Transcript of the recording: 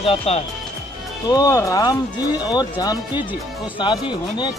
जाता है। तो राम जी और जानकी जी को शादी होने।